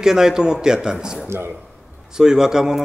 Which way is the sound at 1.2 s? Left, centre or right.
Right.